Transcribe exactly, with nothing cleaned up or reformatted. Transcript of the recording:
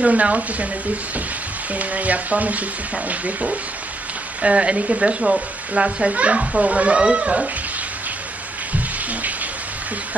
Zo'n naaldjes en het is in Japan is dit zeg maar ontwikkeld. Uh, en ik heb best wel laatst tijd info met mijn ogen. Ja. Dus ik ga